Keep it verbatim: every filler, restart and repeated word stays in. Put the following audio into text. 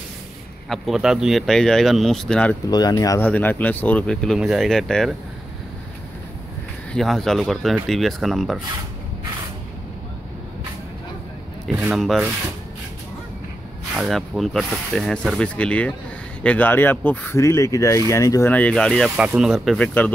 आपको बता दूं ये टायर जाएगा नौ सौ दिनार किलो, यानी आधा दिनार किलो सौ रुपये किलो में जाएगा ये टायर। यहाँ से चालू करते हैं T V S का नंबर, ये है नंबर, आज आप फ़ोन कर सकते हैं सर्विस के लिए। ये गाड़ी आपको फ्री लेके जाएगी, यानी जो है ना ये गाड़ी आप कार्टून घर पे पैक कर दो।